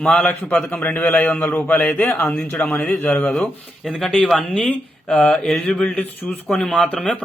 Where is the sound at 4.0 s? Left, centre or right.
Centre.